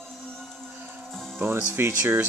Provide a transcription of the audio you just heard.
Bonus features.